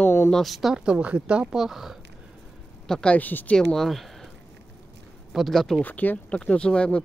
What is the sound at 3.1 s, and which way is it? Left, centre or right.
Speech, left.